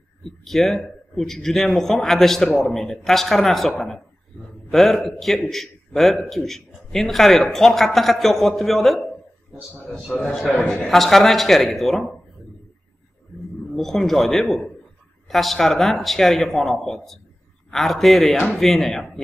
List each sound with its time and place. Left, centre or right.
0.4 s a man's voice: centre
10.4 s a man's voice: left
10.7 s a man's voice: centre
13.7 s a man's voice: centre